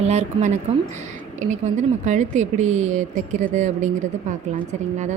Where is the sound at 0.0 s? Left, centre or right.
Right.